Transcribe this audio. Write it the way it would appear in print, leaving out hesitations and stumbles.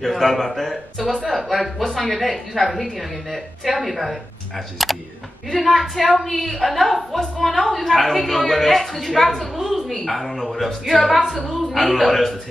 You ever thought about that? So what's up? Like, what's on your neck? You have a hickey on your neck. Tell me about it. I just did. You did not tell me enough. What's going on? You have a hickey on your neck because you're about to lose me. I don't know what else to tell you. You're about to lose me. I don't know what else to